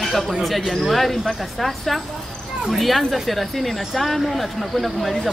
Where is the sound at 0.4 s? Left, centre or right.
Centre.